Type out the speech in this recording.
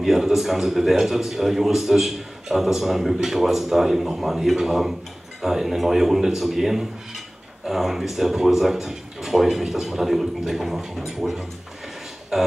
Wie hat er das Ganze bewertet juristisch, dass wir dann möglicherweise da eben nochmal einen Hebel haben, in eine neue Runde zu gehen. Wie es der Herr Pohl sagt, freue ich mich, dass wir da die Rückendeckung auch vom Herrn Pohl haben.